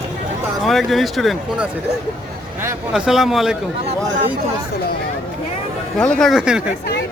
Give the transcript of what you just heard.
আমার একজন স্টুডেন্ট। আসসালামু আলাইকুম। ভালো থাকবেন।